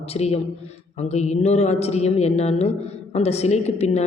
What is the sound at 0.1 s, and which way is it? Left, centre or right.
Speech, left.